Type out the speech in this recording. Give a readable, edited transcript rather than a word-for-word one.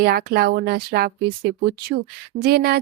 આખલાઓના શ્રાપ વિશે પૂછ્યું, જેના